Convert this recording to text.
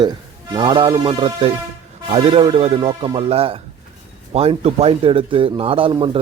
நாடாளுமன்றத்தை அதிரவிடுவது நோக்கமல்ல, point to point எடுத்து நாடாளுமன்ற.